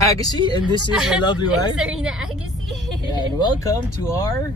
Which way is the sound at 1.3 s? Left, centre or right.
Centre.